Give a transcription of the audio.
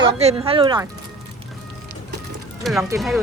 ลองกินให้ดูหน่อย เดี๋ยวลองกินให้ดู